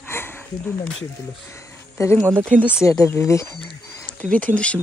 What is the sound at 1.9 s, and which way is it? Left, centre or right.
Speech, centre.